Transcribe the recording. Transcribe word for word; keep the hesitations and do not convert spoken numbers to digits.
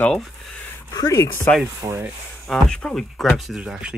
Pretty excited for it. Uh, I should probably grab scissors actually.